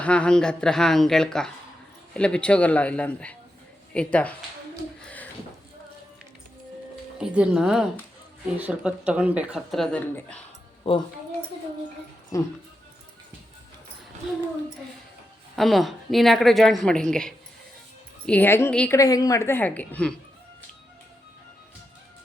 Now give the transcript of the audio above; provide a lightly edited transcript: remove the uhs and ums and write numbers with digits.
ಹಾಂ, ಹಂಗೆ ಹತ್ರ. ಹಾಂ, ಹಂಗೆ ಎಳ್ಕ. ಇಲ್ಲ, ಬಿಚ್ಚೋಗಲ್ಲ ಇಲ್ಲಾಂದರೆ. ಆಯಿತಾ? ಇದನ್ನು ಈಗ ಸ್ವಲ್ಪ ತೊಗೊಳ್ಬೇಕು ಹತ್ರದಲ್ಲಿ. ಓ, ಹ್ಞೂ. ಅಮ್ಮ, ನೀನು ಆ ಕಡೆ ಜಾಯಿಂಟ್ ಮಾಡಿ ಹಿಂಗೆ. ಈ ಹೆಂಗೆ ಈ ಕಡೆ ಹೆಂಗೆ ಮಾಡಿದೆ ಹಾಗೆ. ಹ್ಞೂ.